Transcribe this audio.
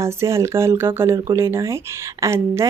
से हल्का हल्का कलर को लेना है एंड then.